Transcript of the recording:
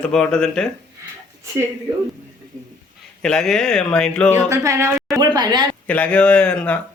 ఎంత బాగుంటుందంటే ఇలాగే మా ఇంట్లో ఇలాగే.